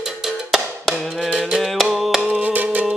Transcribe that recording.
Lele, oh.